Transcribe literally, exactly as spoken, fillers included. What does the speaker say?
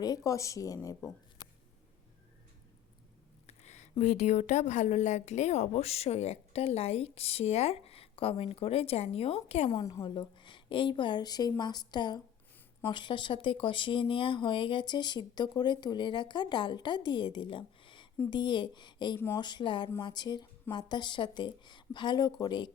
কষিয়ে নেব। ভিডিওটা ভালো লাগলে অবশ্যই একটা like, share, comment করে জানিও কেমন হলো। এইবার সেই মাছটা মশলার সাথে কষিয়ে নেওয়া হয়ে গেছে, সিদ্ধ করে তুলে রাখা ডালটা দিয়ে দিলাম। দিয়ে এই মশলা আর মাছের মাথার সাথে ভালো করে।